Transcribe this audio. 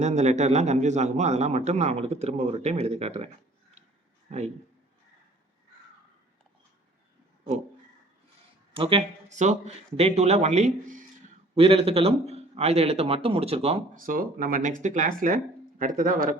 எந்தெந்த லெட்டர்லாம் கன்ஃபியூஸ் ஆகுமோ அதெல்லாம் மட்டும் நான் உங்களுக்கு திரும்ப ஒரு டைம் எழுதி காட்டுறேன். ஐ ஓ. ஓகே, ஸோ டே 2ல் ஒன்லி உயிரெழுத்துக்களும் ஆயுத எழுத்தை மட்டும் முடிச்சிருக்கோம். ஸோ நம்ம நெக்ஸ்ட் கிளாஸில் அடுத்ததாக வர.